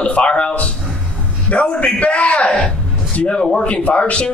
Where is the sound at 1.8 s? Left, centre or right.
Left.